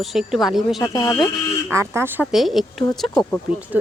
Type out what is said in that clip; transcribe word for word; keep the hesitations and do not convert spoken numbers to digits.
অবশ্যই একটু বালি মেশাতে হবে, আর তার সাথে একটু হচ্ছে কোকোপিট। তো।